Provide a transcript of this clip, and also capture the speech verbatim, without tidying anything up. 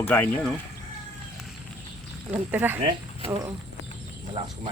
Pagkain niya, no? Walang tira. Ne? Oo. Malakas kumain.